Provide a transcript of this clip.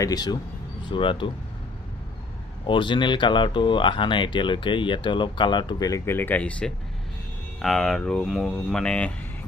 দিছোঁ যোৰাটো। অৰিজিনেল কালাৰটো অহা নাই এতিয়ালৈকে, ইয়াতে অলপ কালাৰটো বেলেগ বেলেগ আহিছে। আৰু মোৰ মানে।